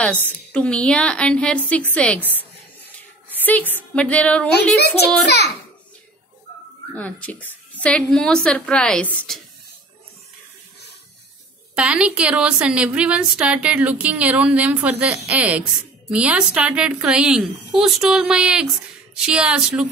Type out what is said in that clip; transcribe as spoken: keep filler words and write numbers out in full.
To Mia and her six eggs. Six, but there are only four. Uh, chicks, said Mo, surprised. Panic arose and everyone started looking around them for the eggs. Mia started crying. Who stole my eggs? She asked, looking.